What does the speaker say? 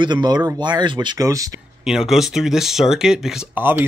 The motor wires, which goes through this circuit, because obviously.